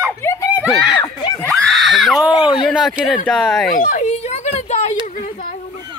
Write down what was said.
You're gonna die! No, you're not gonna die. No, you're gonna die. You're gonna die. Oh my God.